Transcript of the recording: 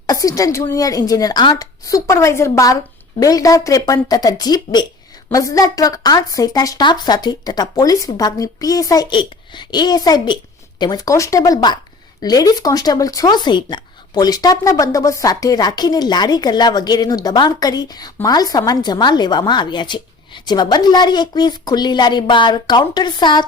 Assistant junior engineer 8, supervisor 12, Beldar 53 તથા jeep 2, Mazda truck 8 સહિતના staff સાથે તથા પોલીસ વિભાગની પીએસઆઈ 1, એએસઆઈ 2 તેમજ constable 12, ladies constable 6 સહિતના પોલીસ સ્ટાફના બંદોબસ્ત સાથે રાખીને લારી ગલ્લા વગેરેનું દબાણ કરી માલ સામાન જમા લેવામાં આવ્યા છે. જેમાં બંધ લારી 21, ખુલ્લી લારી 12, કાઉન્ટર 7.